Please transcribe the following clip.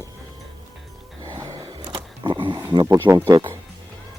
Na początek.